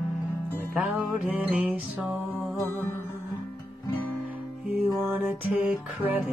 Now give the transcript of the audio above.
without any soul. You wanna take credit.